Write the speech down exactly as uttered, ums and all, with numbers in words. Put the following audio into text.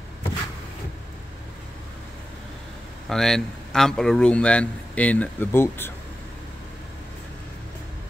And then ample of room then in the boot.